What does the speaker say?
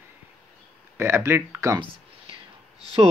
Applet comes. So